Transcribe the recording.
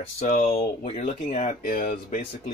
So what you're looking at is basically